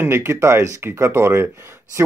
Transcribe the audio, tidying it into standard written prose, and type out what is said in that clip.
Китайский, который.